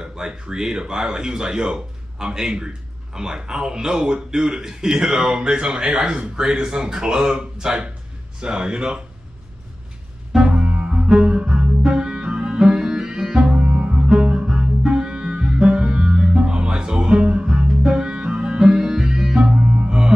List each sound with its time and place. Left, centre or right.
0.0 s speech: centre
10.3 s double bass: centre
11.1 s music: right
13.4 s music: right
14.0 s double bass: right
14.9 s music: right
19.6 s music: right